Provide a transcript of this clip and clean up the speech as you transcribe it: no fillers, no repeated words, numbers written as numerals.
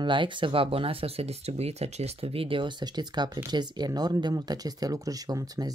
Like, să vă abonați sau să distribuiți acest video. Să știți că apreciez enorm de mult aceste lucruri și vă mulțumesc.